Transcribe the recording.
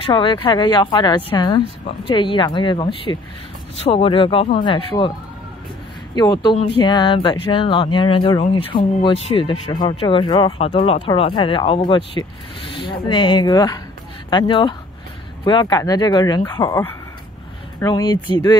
稍微开个药，花点钱，这一两个月甭去，错过这个高峰再说吧。又冬天，本身老年人就容易撑不过去的时候，这个时候好多老头老太太熬不过去，那个咱就不要赶在这个人口容易挤兑。